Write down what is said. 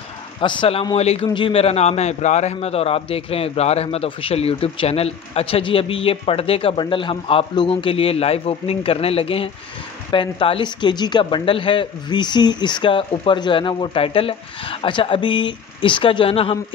अस्सलामुअलैकुम जी, मेरा नाम है इब्रार अहमद और आप देख रहे हैं Ibrar Ahmed official YouTube channel. अच्छा जी, अभी ये पर्दे का बंडल हम आप लोगों के लिए लाइव ओपनिंग करने लगे हैं। 45 kg का बंडल है, VC इसका ऊपर जो है ना वो टाइटल है। अच्छा, अभी इसका जो है ना हम